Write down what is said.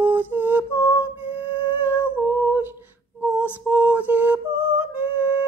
Господи, помилуй, Господи, помилуй.